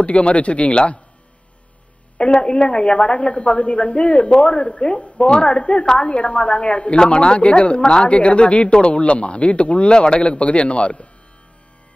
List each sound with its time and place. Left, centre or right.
0.0 s speech: left
2.1 s a woman's voice: left